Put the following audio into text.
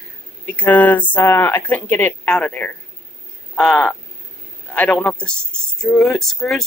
because I couldn't get it out of there. I don't know if the screws